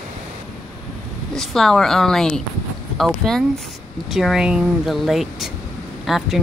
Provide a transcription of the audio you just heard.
This flower only opens during the late afternoon.